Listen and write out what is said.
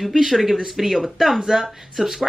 Be sure to give this video a thumbs up, subscribe.